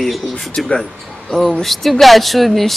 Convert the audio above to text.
Ubushuti bwanyu? Ubucuti bwacu ni.